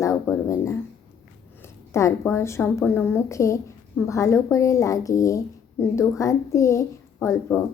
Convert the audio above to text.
করবে না। তারপর সম্পূর্ণ মুখে ভালো করে লাগিয়ে দুহাত দিয়ে অল্প।